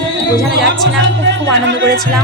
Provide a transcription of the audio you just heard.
বোঝানো যাচ্ছে না, খুব খুব আনন্দ করেছিলাম।